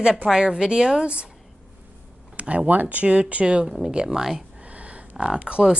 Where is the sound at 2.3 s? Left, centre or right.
Right.